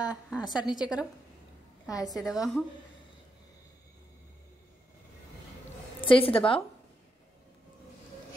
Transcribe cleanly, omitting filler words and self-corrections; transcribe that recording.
हाँ, सर नीचे करो। हाँ, ऐसे दबाओ, सही से दबाओ।